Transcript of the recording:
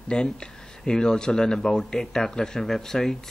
Then we will also learn about data collection websites.